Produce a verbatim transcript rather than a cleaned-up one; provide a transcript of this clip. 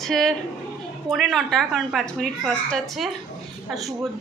পৌনে নটা, কারণ পাঁচ মিনিট ফার্স্ট আছে। আর শুভ।